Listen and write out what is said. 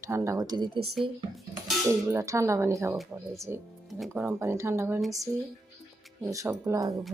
ঠান্ডা হতে দিতেছি। এইগুলা ঠান্ডা পানি খাবো পরে, যে গরম পানি ঠান্ডা করে নিছি, এই সবগুলো আগে।